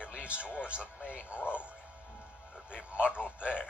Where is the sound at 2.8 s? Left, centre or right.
Right.